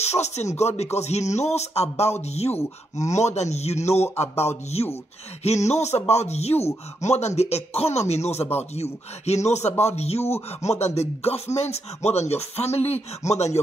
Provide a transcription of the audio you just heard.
Trust in God because He knows about you more than you know about you. He knows about you more than the economy knows about you. He knows about you more than the government, more than your family, more than your